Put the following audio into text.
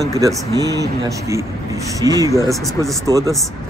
Pâncreas, rim, acho que bexiga, essas coisas todas.